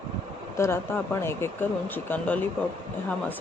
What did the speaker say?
तर आता आपण एक एक करून चिकन लॉलीपॉप हा मसाला.